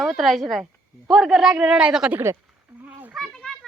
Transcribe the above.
उतरायची नाही. पोरग लागलं रडायचं का तिकडे?